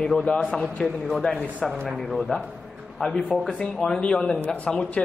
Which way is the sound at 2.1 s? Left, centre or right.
Centre.